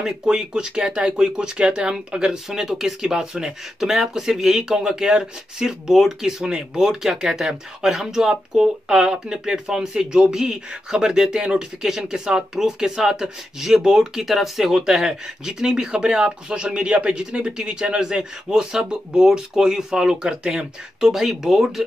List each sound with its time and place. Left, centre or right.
0.0 s speech: centre
6.4 s speech: centre
21.1 s speech: centre